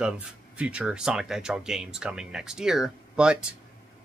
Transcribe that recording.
Of future Sonic the Hedgehog games coming next year, but